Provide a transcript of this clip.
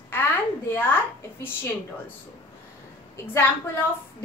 and they are efficient also. Example of